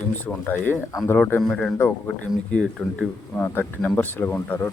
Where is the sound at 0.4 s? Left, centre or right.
Left.